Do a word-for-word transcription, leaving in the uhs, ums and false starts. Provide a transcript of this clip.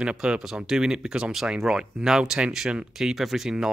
A purpose. I'm doing it because I'm saying, right, no tension, keep everything nice.